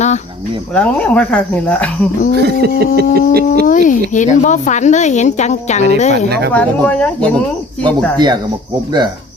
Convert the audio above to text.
หลังเมียม หลังเมียมคักๆนี่ล่ะ โอ้ย เห็นบ่ฝันเลย เห็นจังๆเลย ไม่ได้ฝันนะครับ ฝันว่ายังเห็น ว่าบักเตี้ยกับบักกบเด้อ